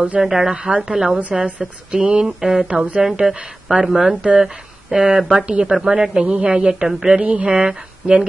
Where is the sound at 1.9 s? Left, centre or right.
Right.